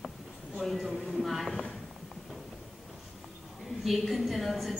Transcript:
Oi, domnul mare, ei când te înălță.